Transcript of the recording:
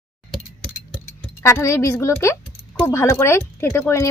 কাঁঠালের বীজগুলোকে খুব ভালো করে থেতো করে নেব।